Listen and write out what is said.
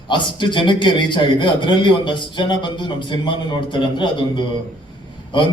ಅಷ್ಟು ಜನಕ್ಕೆ ರೀಚ್ ಆಗಿದೆ. ಅದರಲ್ಲಿ ಒಂದಷ್ಟು ಜನ ಬಂದು ನಮ್ಮ ಸಿನಿಮಾನು ನೋಡ್ತಾರೆ ಅಂದ್ರೆ ಅದೊಂದು.